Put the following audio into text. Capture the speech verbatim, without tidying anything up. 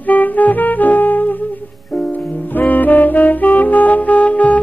(no speech)